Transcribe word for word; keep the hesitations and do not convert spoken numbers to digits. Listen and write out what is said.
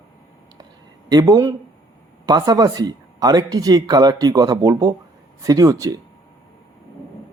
এবং পাশাপাশি আরেকটি যে কালারটির কথা বলবো সেটি হচ্ছে।